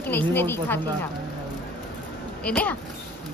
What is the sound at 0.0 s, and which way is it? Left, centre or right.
Speech, centre.